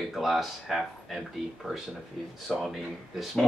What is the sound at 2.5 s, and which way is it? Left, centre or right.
Speech, centre.